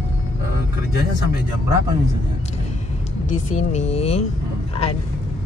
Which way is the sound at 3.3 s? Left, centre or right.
Centre.